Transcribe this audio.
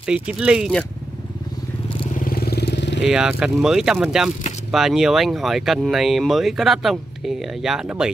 Ti 9 ly nha. Thì cần mới 100%. Và nhiều anh hỏi cần này mới có đắt không? Thì giá nó.